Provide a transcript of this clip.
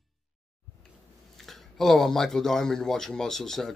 Hello, I'm Michael Diamond. You're watching Muscle Central.